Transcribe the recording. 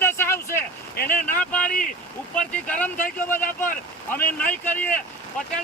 દશા આવશે. એને ના પાડી, ઉપરથી ગરમ થઈ ગયો બધા પર, અમે નહીં કરીએ. પટેલ.